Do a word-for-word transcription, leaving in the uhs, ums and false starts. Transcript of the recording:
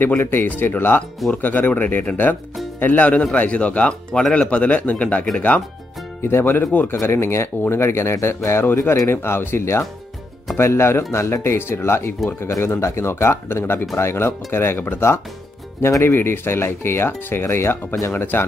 അടിപൊളി ടേസ്റ്റ് ആയിട്ടുള്ള കൂർക്കക്കറി ഇവിടെ റെഡി ആയിട്ടുണ്ട്. എല്ലാവരും ഒന്ന് ട്രൈ ചെയ്ത് നോക്കാം. വളരെ എളുപ്പത്തിൽ നിങ്ങൾക്ക് ഉണ്ടാക്കിയെടുക്കാം. ഇതേപോലെ ഒരു കൂർക്കക്കറി ഉണ്ടെങ്കിൽ ഊണ് കഴിക്കാനായിട്ട് വേറെ ഒരു കറിയുടെയും ആവശ്യമില്ല. അപ്പോൾ എല്ലാവരും നല്ല ടേസ്റ്റ് ആയിട്ടുള്ള ഈ കൂർക്കക്കറി ഒന്ന് ഉണ്ടാക്കി നോക്കുക. എന്നിട്ട് നിങ്ങളുടെ അഭിപ്രായങ്ങളും ഒക്കെ രേഖപ്പെടുത്തുക. ഞങ്ങളുടെ ഈ വീഡിയോ ഇഷ്ടമായി ലൈക്ക് ചെയ്യുക, ഷെയർ ചെയ്യുക. ഒപ്പം ഞങ്ങളുടെ ചാനൽ.